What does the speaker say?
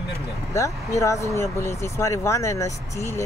Да? Ни разу не были здесь. Смотри, ванная на стиле.